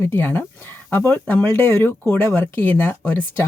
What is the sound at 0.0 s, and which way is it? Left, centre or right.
Speech, left.